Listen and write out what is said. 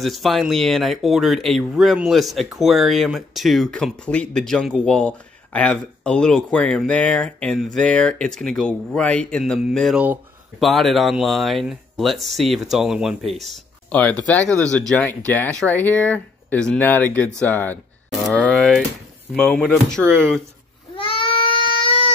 It's finally in. I ordered a rimless aquarium to complete the jungle wall. I have a little aquarium there and there. It's gonna go right in the middle. Bought it online. Let's see if it's all in one piece. All right, the fact that there's a giant gash right here is not a good sign. All right, moment of truth.